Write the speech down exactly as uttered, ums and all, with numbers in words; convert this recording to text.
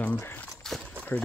Some pretty.